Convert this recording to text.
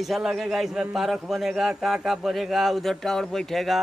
पैसा लगेगा, इसमें पार्क बनेगा, का का बनेगा, उधर टावर बैठेगा।